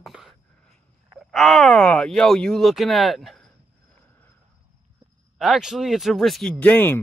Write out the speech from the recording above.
Ah, yo, you looking at... Actually, it's a risky game.